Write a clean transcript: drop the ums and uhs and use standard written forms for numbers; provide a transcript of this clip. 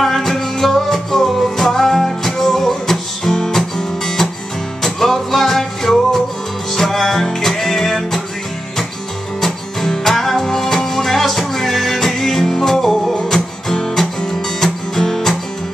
Finding love like yours, love like yours, I can't believe. I won't ask for any more.